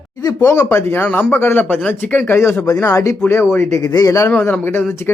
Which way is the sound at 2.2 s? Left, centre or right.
Left.